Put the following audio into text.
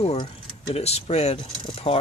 Sure that it's spread apart.